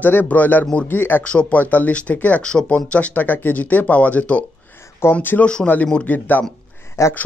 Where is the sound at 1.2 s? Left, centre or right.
Left.